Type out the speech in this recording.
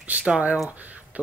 style.